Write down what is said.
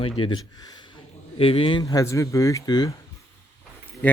Gedir. Evin həcmi böyükdür.